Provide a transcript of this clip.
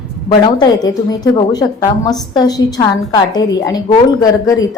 बनवता येते. तुम्ही इथे बघू शकता, मस्त अशी छान काटेरी आणि गोल गरगरीत.